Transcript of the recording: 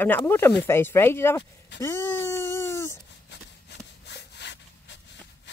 I've not had mud on my face for ages, have I? Bzzz.